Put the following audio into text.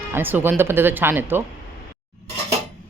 आणि सुगंध पण त्याचा छान येतो.